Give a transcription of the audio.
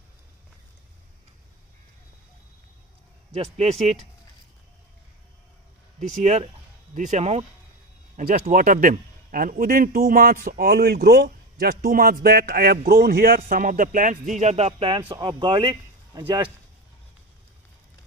Just place it this year, this amount, and just water them, and within 2 months all will grow. Just 2 months back I have grown here some of the plants. These are the plants of garlic, and just